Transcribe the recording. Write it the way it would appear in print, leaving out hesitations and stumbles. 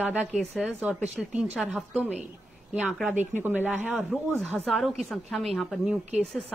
ज्यादा केसेस और पिछले 3-4 हफ्तों में ये आंकड़ा देखने को मिला है और रोज हजारों की संख्या में यहाँ पर न्यू केसेस।